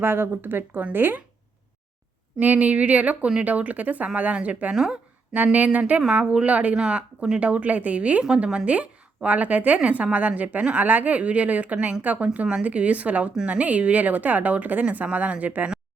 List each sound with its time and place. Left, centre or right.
0.0 s speech: right
2.4 s speech: right
4.7 s a woman's voice: centre
5.3 s speech: right